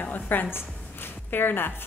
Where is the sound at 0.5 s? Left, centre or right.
Left.